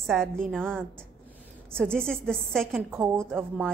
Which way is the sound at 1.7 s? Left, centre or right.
Centre.